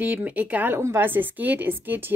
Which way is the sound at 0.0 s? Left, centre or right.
Right.